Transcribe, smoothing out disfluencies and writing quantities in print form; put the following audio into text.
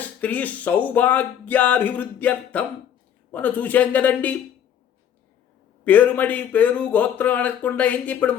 స్త్రీ సౌభాగ్యాభివృద్ధ్యర్థం మనం చూసాం కదండి. పేరు మడి పేరు గోత్రం అడగకుండా ఏం చెప్పాడు?